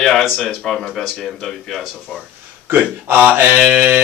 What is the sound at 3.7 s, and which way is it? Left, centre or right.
Speech, right.